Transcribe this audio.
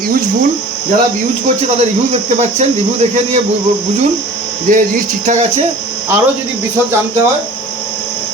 Useful. যারা use করছে তাদের রিভিউ দেখতে পাচ্ছেন। রিভিউ দেখে নিয়ে বুঝুন যে জিনিস ঠিকঠাক আছে। আরও যদি বিশদ জানতে হয়।